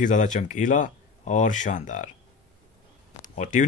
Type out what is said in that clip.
ही ज़्यादा चमकीला और शानदार। और ट्यून।